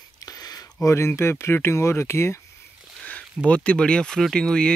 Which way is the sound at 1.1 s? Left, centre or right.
Left.